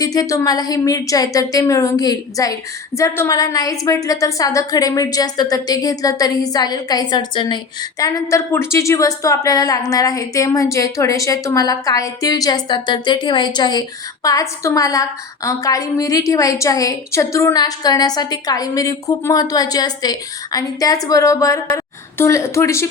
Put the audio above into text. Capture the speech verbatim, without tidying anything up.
तिथे तुम्हाला हे मीठ जे आहे तर ते मिळून घेईल जाईल. जर तुम्हाला नाहीच भेटलं तर साधं खडे मीठ जे असतं तर ते घेतलं तरीही चालेल, काहीच अडचण नाही. त्यानंतर पुढची जी वस्तू आपल्याला लागणार आहे ते म्हणजे थोडेसे तुम्हाला काळे तीळ जे असतात तर ते ठेवायचे आहे. पाच तुम्हाला काळी मिरी ठेवायची आहे. शत्रुनाश करण्यासाठी काळी मिरी खूप महत्त्वाची असते. आणि त्याचबरोबर थोडीशी.